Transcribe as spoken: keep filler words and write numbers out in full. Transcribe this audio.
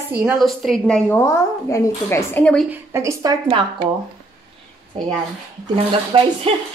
Kasi na-lost thread na yung ganito, guys. Anyway, nag-start na ako. So, ayan. Tinanggal ko, guys.